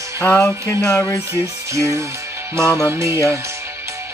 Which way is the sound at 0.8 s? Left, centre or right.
Centre.